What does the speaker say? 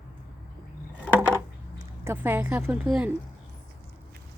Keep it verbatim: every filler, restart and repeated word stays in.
กาแฟค่ะเพื่อนๆ